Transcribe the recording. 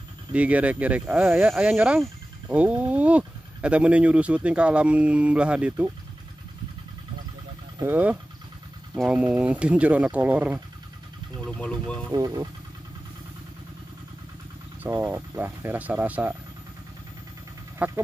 Digerek-gerek. Ah, aya aya nyorang. Oh, eta meuni nyurusut nih ke alam belahan itu. Heeh. Mau mungkin jerona kolor. Mulu-mulu. Heeh. Sok lah rasa-rasa. Hak.